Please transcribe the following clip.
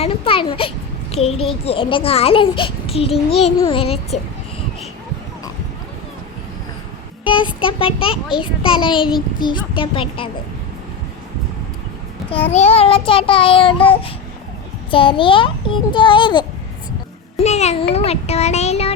തണുപ്പാണ്. കിടുങ്ങി എന്റെ കാലം കിടുങ്ങി അങ്ങ് വരച്ചു. ഇഷ്ടപ്പെട്ട ഈ സ്ഥലം എനിക്ക് ഇഷ്ടപ്പെട്ടത്. ചെറിയ വെള്ളച്ചാട്ടമായതുകൊണ്ട് ചെറിയ എൻജോയ് ചെയ്ത്. പിന്നെ ഞങ്ങൾ വട്ടവടയിലോട്ട്.